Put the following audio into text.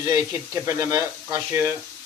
2 tepeleme kaşığı.